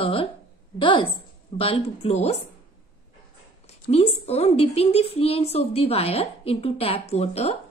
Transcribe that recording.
Does bulb glows? Means on dipping the free ends of the wire into tap water,